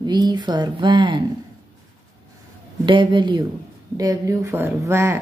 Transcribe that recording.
V for van. W, W for